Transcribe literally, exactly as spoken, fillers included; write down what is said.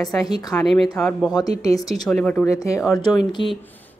ऐसा ही खाने में था और बहुत ही टेस्टी छोले भटूरे थे। और जो इनकी।